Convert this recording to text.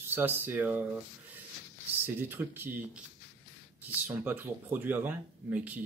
Ça, c'est des trucs qui ne sont pas toujours produits avant, mais qui